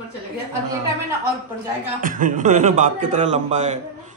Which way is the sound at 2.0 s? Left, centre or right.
Right.